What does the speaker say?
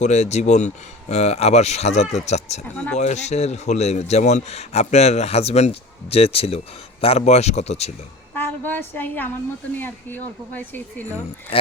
করে জীবন আবার সাজাতে চাচ্ছেন। বয়সের হলে, যেমন আপনার হাজব্যান্ড যে ছিল তার বয়স কত ছিল? তার বয়স এই আমার মতনই আর কি, অল্প বয়সেই ছিল।